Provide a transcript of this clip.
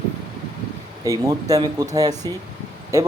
এই মুহূর্তে আমি কোথায় আছি?